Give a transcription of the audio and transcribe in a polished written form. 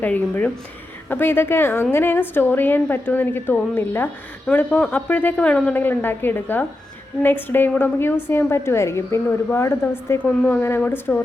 കഴിയുമ്പോഴും. അപ്പോൾ ഇതൊക്കെ അങ്ങനെ അങ്ങ് സ്റ്റോർ ചെയ്യാൻ പറ്റുമെന്ന് എനിക്ക് തോന്നുന്നില്ല. നമ്മളിപ്പോൾ അപ്പോഴത്തേക്ക് വേണമെന്നുണ്ടെങ്കിൽ ഉണ്ടാക്കിയെടുക്കുക, നെക്സ്റ്റ് ഡേയും കൂടെ നമുക്ക് യൂസ് ചെയ്യാൻ പറ്റുമായിരിക്കും. പിന്നെ ഒരുപാട് ദിവസത്തേക്കൊന്നും അങ്ങനെ അങ്ങോട്ട് സ്റ്റോർ.